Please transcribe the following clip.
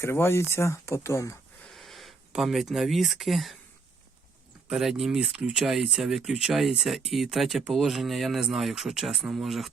Відкривається, потім пам'ять навіски. Передній міст включається, виключається. І третє положення я не знаю, якщо чесно, може.